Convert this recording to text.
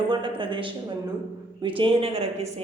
ಪೆನುಗೊಂಡ ಪ್ರದೇಶವನ್ನು ವಿಜಯನಗರಕ್ಕೆ.